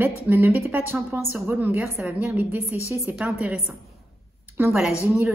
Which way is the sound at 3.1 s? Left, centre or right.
Centre.